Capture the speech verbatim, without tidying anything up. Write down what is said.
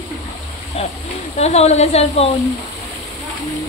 Tapos nahulog ang cellphone.